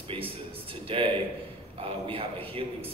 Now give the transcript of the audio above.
Spaces. Today, we have a healing